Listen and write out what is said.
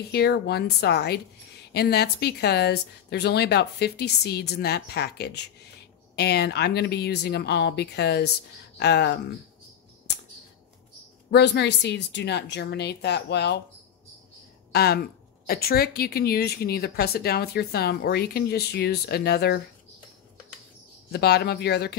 Here, one side, and that's because there's only about 50 seeds in that package, and I'm going to be using them all because rosemary seeds do not germinate that well. A trick you can use, you can either press it down with your thumb or you can just use the bottom of your other